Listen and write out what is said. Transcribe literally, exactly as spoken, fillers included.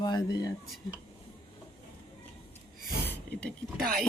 বাজতে যাচ্ছে। এটা কি টাই?